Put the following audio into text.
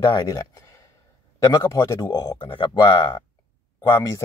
ได้นี่แหละ แต่มันก็พอจะดูออกนะครับว่า ความมี